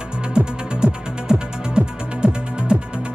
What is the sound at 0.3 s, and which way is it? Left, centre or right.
Music, right.